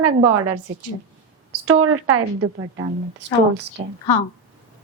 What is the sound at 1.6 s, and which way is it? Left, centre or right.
Speech, right.